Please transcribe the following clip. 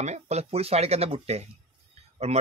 है, प्लस पूरी साड़ी के अंदर बुट्टे हैं। और।